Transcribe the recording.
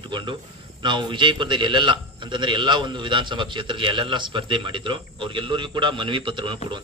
ಇಟ್ಟುಕೊಂಡು ನಾವು ವಿಜಯಪುರದಲ್ಲಿ ಎಲ್ಲೆಲ್ಲ ಅಂತಂದ್ರೆ ಎಲ್ಲ ಒಂದು ವಿಧಾನಸಭಾ ಕ್ಷೇತ್ರದಲ್ಲಿ ಎಲ್ಲೆಲ್ಲ ಸ್ಪರ್ಧೆ ಮಾಡಿದ್ರು ಅವ್ರಿಗೆಲ್ಲರಿಗೂ ಕೂಡ ಮನವಿ ಪತ್ರವನ್ನು ಕೊಡುವಂತ.